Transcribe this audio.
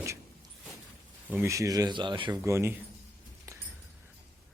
Bo myśli, że zaraz się wgoni.